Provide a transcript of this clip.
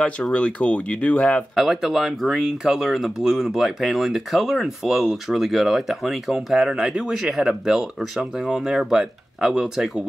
Are really cool. You do have, I like the lime green color and the blue and the black paneling. The color and flow looks really good. I like the honeycomb pattern. I do wish it had a belt or something on there, but I will take what